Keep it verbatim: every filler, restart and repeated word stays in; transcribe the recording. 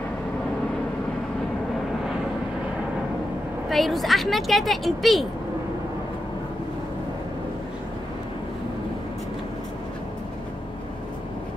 فيروز أحمد K T N P.